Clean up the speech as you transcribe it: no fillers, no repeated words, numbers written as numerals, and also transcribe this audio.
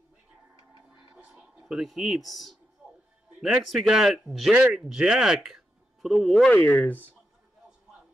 For the Heats. Next, we got Jarrett Jack for the Warriors.